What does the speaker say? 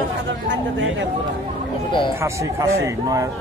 খাসি খাসি নয়।